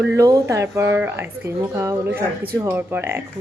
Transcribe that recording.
হলো, তারপর আইসক্রিমও খাওয়া হলো, সব কিছু হওয়ার পর এখন।